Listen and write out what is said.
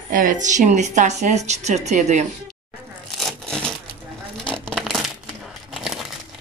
Evet, şimdi isterseniz çıtırtıyı duyun.